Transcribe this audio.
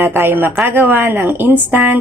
Tayo makagawa ng instant